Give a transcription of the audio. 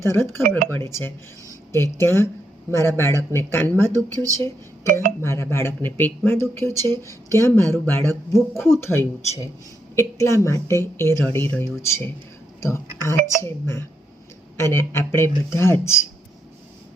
તરત ખબર પડે છે કે ક્યાં મારા બાળકને કાનમાં દુખ્યું છે, ક્યાં મારા બાળકને પેટમાં દુખ્યું છે, ક્યાં મારું બાળક ભૂખું થયું છે, એટલા માટે એ રડી રહ્યું છે. તો આ છે માં. અને આપણે બધા જ.